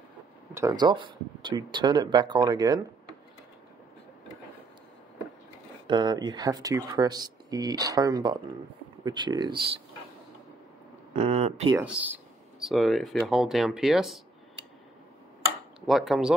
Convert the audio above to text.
It turns off. To turn it back on again, you have to press the home button, which is PS. So if you hold down PS, light comes on.